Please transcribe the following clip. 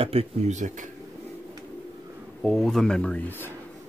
Epic music. Oh, the memories.